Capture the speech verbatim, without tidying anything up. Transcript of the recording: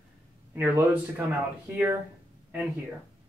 and your loads to come out here and here.